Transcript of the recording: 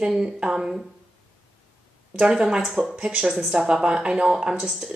Don't even like to put pictures and stuff up. I know I'm just